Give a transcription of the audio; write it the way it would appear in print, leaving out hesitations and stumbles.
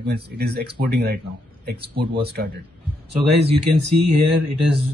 Means it is exporting right now. Export was started. So guys, you can see here it has